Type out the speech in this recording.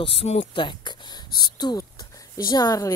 Smutek, stud, žárlivost.